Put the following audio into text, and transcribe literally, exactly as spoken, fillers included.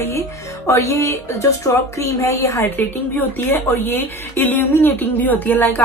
ये और ये जो स्ट्रॉब क्रीम है ये हाइड्रेटिंग भी होती है और ये इल्यूमिनेटिंग भी होती है। लाइक।